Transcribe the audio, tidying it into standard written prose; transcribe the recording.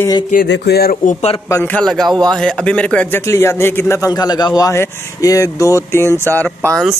है कि देखो यार ऊपर पंखा लगा हुआ है। अभी मेरे को एग्जैक्टली याद नहीं है कितना पंखा लगा हुआ है, 1 2 3 4 5।